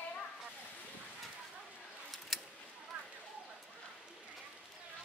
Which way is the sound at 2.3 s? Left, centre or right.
Centre.